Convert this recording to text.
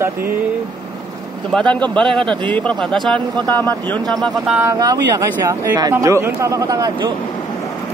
Di jembatan kembar yang ada di perbatasan Kota Madiun sama Kota Ngawi ya guys ya. Kota Madiun sama Kota Nganjuk.